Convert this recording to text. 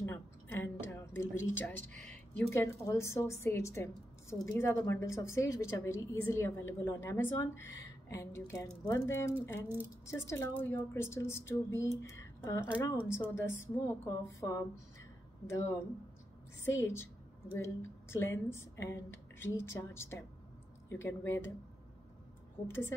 Up and they'll be recharged. You can also sage them. So these are the bundles of sage which are very easily available on Amazon, and you can burn them and just allow your crystals to be around. So the smoke of the sage will cleanse and recharge them. You can wear them. Hope this